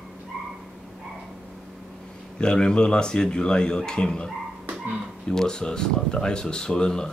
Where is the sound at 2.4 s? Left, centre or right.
Centre.